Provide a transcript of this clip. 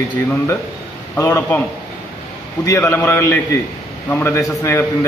ചെയ്യുന്നുണ്ട്. അതോടൊപ്പം പുതിയ തലമുറകളിലേക്ക് നമ്മുടെ ദേശസ്നേഹത്തിന്റെ